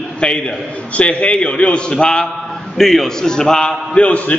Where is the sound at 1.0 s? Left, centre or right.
Left.